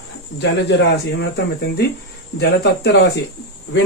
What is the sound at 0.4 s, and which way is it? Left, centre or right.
Speech, left.